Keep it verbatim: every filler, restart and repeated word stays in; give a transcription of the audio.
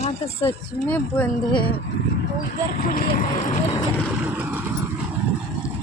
यहाँ तो सच में बंद है। उधर खुली है।